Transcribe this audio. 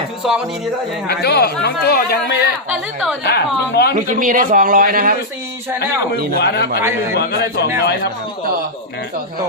ถือซองมาดีๆแล้วยังหา อ่ะโจ้น้องโจ้ยังไม่ แต่ลือโตจะ อ่ะลูกน้อง ลูกจิมมี่ได้200นะครับ ซี อันนี้ก็มือขวานะครับอันนี้มือขวาก็ได้200ครับนะ